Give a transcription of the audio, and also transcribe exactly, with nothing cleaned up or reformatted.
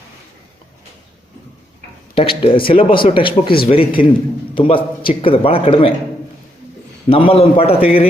Text syllabus, text book is very thin, ತುಂಬ ಚಿಕ್ಕದು, ಭಾಳ ಕಡಿಮೆ. ನಮ್ಮಲ್ಲಿ ಒಂದು ಪಾಠ ತೆಗೀರಿ.